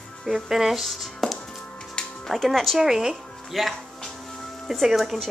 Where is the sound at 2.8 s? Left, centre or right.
Centre.